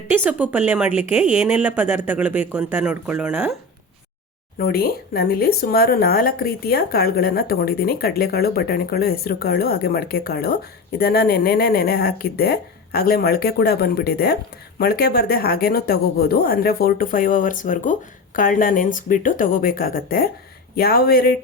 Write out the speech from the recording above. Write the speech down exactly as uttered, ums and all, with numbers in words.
ಗಟ್ಟಿ ಸೊಪ್ಪು ಪಲ್ಯ ಮಾಡಲಿಕ್ಕೆ ಏನೆಲ್ಲ ಪದಾರ್ಥಗಳು ಬೇಕು ಅಂತ ನೋಡ್ಕೊಳ್ಳೋಣ. ನೋಡಿ, ನಾನಿಲ್ಲಿ ಸುಮಾರು ನಾಲ್ಕು ರೀತಿಯ ಕಾಳುಗಳನ್ನು ತೊಗೊಂಡಿದ್ದೀನಿ. ಕಡಲೆಕಾಳು, ಬಟಾಣಿಕಾಳು, ಹೆಸರು ಕಾಳು, ಹಾಗೆ ಮಡಕೆ ಕಾಳು. ಇದನ್ನು ನೆನ್ನೆನೇ ನೆನೆ ಹಾಕಿದ್ದೆ, ಆಗಲೇ ಮೊಳಕೆ ಕೂಡ ಬಂದುಬಿಟ್ಟಿದೆ. ಮೊಳಕೆ ಬರದೆ ಹಾಗೇನೂ ತಗೋಬೋದು. ಅಂದರೆ four to five ಅವರ್ಸ್ವರೆಗೂ ಕಾಳನ್ನ ನೆನೆಸ್ಬಿಟ್ಟು ತಗೋಬೇಕಾಗತ್ತೆ. ಯಾವ ವೆರೈಟಿ.